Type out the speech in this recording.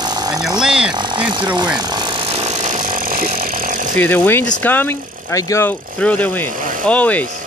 And you land into the wind. See, the wind is coming, I go through the wind. Right. Always.